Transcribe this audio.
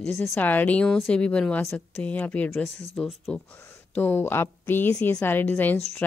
जैसे साड़ियों से भी बनवा सकते हैं आप ये ड्रेसेस दोस्तों। तो आप प्लीज़ ये सारे डिज़ाइंस।